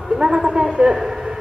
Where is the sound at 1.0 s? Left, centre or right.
Centre.